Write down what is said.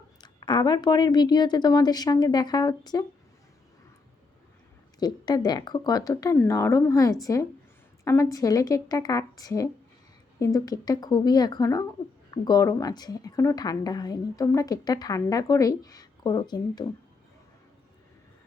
আবার পরের ভিডিওতে তোমাদের সঙ্গে দেখা হচ্ছে। কেকটা দেখো কতটা নরম হয়েছে। আমার ছেলে কেকটা কাটছে, কিন্তু কেকটা খুবই এখনও গরম আছে, এখনও ঠান্ডা হয়নি। তোমরা কেকটা ঠান্ডা করেই করো কিন্তু।